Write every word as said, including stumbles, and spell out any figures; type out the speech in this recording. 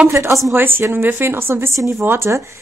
Komplett aus dem Häuschen und mir fehlen auch so ein bisschen die Worte.